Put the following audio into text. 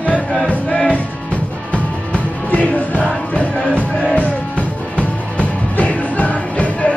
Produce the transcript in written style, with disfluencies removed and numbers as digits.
Gibt es nicht. Dieses Land gibt es nicht. Dieses Land gibt es